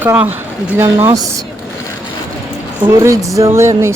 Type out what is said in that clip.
Для нас горить зелений.